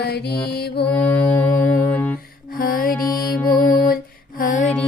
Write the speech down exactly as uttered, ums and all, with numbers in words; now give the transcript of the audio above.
Hari বল, Hari বল, Hari.